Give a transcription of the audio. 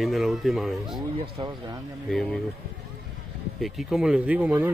Vine la última vez. Uy, ya estabas grande, amigo. Sí, amigo. Y aquí, como les digo, Manuel,